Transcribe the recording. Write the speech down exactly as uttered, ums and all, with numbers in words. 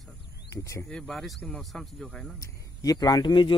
अच्छा, ये बारिश के मौसम से जो है ना, ये प्लांट में जो।